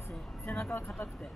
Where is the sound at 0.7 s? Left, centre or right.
Left.